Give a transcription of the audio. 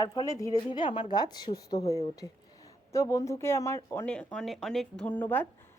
ফলে ধীরে ধীরে আমার গাছ সুস্থ হয়ে ওঠে। তো বন্ধুকে আমার অনেক অনেক অনেক ধন্যবাদ।